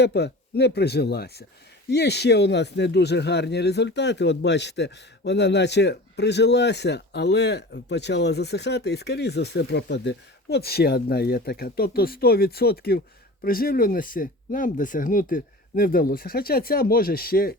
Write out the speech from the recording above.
Репа не прижилася. Є ще у нас не дуже гарні результати. От бачите, вона наче прижилася, але почала засихати і, скоріше за все, пропаде. От ще одна є така. Тобто 100% приживленості нам досягнути не вдалося. Хоча ця може ще.